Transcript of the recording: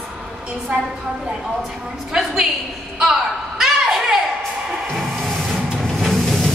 Inside the carpet at all times, 'cause we are out of here!